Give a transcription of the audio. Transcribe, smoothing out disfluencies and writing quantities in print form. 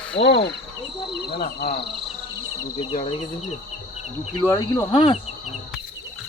ও না না, হ্যাঁ, 2 KG 2.5 KG হলো। 2 কিলো 2.5 কিলো। হ্যাঁ।